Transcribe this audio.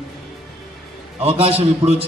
అవకాశం ఇప్పుడు వచ్చింది.